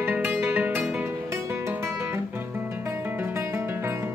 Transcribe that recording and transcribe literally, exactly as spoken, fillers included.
(no speech)